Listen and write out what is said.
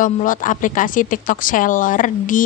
Download aplikasi TikTok Seller di